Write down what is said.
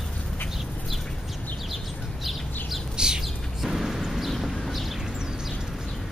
(no speech)